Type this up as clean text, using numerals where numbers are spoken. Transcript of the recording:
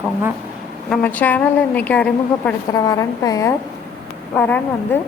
நம்ம சேனலில் இன்றைக்கி அறிமுகப்படுத்துகிற வரன் பெயர், வரன் வந்து.